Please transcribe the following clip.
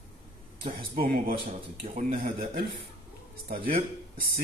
تحسبوه مباشرة. كي قلنا هذا 1000، c'est-à-dire.